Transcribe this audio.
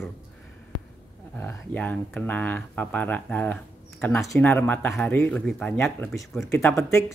Yang kena paparan, kena sinar matahari lebih banyak, lebih subur. Kita petik.